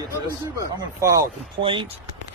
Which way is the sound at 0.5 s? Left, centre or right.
Centre.